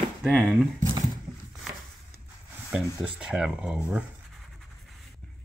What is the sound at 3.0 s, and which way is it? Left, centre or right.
Speech, centre.